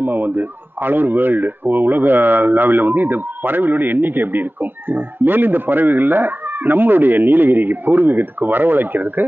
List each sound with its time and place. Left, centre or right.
0.0 s speech: right